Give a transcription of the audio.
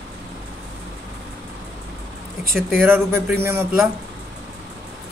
113 रुपये प्रीमियम आपला.